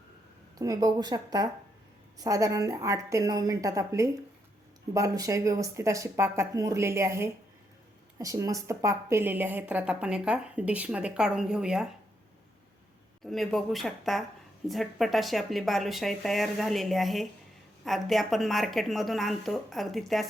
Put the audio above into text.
तुम्ही बघू शकता, साधारण 8 ते 9 मिनटात आपली बालुशाही व्यवस्थित अशी पाकात मुरलेली आहे. अशी मस्त पाक पेलेली आहे. तर आता आपण एका डिशमध्ये काढून घेऊया. तुम्ही बघू शकता, झटपट अशी आपली बालुशाही तयार झालेली आहे. अगदी आपण मार्केटमधून आणतो अगदी त्याच.